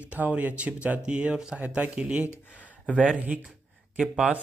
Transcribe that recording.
था और ये अच्छी प्रजाति है और सहायता के लिए एक वेरहिक के पास।